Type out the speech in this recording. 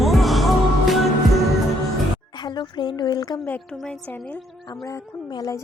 Hello friend, welcome back to my channel. আমরা এখন মেলায়।